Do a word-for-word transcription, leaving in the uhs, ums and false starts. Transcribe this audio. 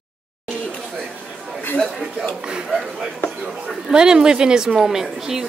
Let him live in his moment. He.